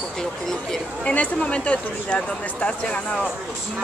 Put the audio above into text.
lo que uno quiere. En este momento de tu vida, donde estás llegando